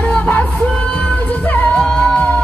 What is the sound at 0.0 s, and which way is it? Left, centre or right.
Music, centre.